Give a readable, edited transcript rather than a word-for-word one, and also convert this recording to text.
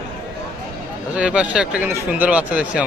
আচ্ছা, এই পাশে একটা কিন্তু সুন্দর বাচ্চা দেখছি।